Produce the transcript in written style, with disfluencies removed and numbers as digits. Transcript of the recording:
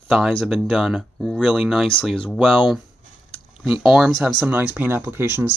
Thighs have been done really nicely as well. The arms have some nice paint applications.